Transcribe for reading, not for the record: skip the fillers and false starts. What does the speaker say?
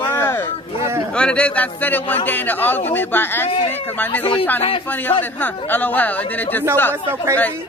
Yeah. What it is, I said it one day in the argument by accident because my nigga was trying to be funny. I was like, huh, LOL, and then it just stuck. You know what's so crazy?